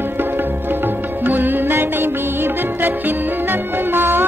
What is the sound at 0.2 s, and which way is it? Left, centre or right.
Music, right.